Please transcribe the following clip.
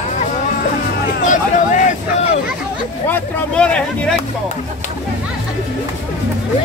¡Cuatro besos! ¡Cuatro amores en directo!